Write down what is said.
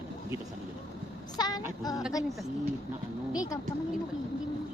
Dito sa nila. Saan? Ay, Tanggalin yung plastic. Na ano. Be, kamayin mo, be. Hindi mo.